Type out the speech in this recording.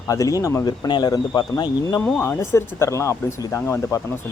அதுலேயும் நம்ம விற்பனையாளர் வந்து பார்த்தோம்னா இன்னமும் அனுசரித்து தரலாம் அப்படின்னு சொல்லி தாங்க வந்து பார்த்தோம்னா.